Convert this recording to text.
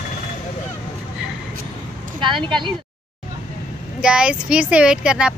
गाना निकालिए। गाइस फिर से वेट करना।